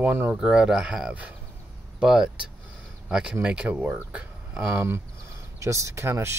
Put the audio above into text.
One regret I have, but I can make it work. Just to kind of